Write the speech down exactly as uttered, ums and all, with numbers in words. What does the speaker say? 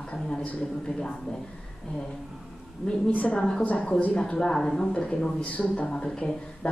Camminare sulle proprie gambe. Eh, mi, mi sembra una cosa così naturale, non perché l'ho vissuta, ma perché da